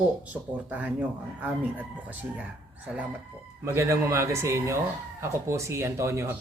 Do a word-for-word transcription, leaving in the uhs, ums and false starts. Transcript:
Po, suportahan nyo ang aming adbokasiya. Salamat po. Magandang umaga sa inyo. Ako po si Antonio.